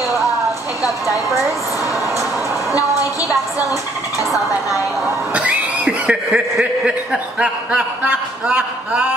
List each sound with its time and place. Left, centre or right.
5.3 s speech: centre